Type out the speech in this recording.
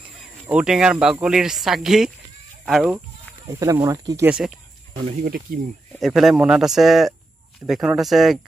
ঔটেঙাৰ বাকলিৰ চাকি। আৰু এইফালে মোনাত কি কি আছে? এইফালে মোনাত আছে, বেগখনত আছে।